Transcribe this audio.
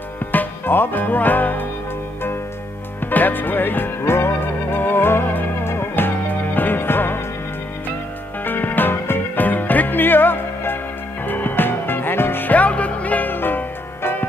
Of the ground, that's where you brought me from. You picked me up and you sheltered me.